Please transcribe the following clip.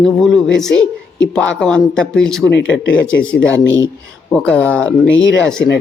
నువ్వులు వేసి ఈ పాకం అంతా పీల్చుకునేటట్టుగా చేసి దాన్ని ఒక నెయ్యి రాసిన.